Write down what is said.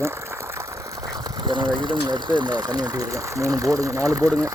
200 கிட்ட எடுத்து இந்த தண்ணி வெட்டியிருக்கேன். 3 போர்டுங்க, 4 போர்டுங்க.